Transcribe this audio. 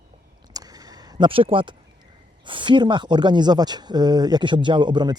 Na przykład w firmach organizować jakieś oddziały obrony.